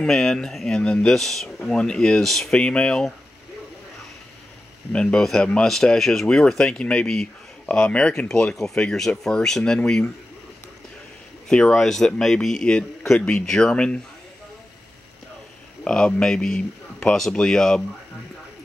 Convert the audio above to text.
Men, and then this one is female. Men both have mustaches. We were thinking maybe American political figures at first, and then we theorized that maybe it could be German, maybe possibly.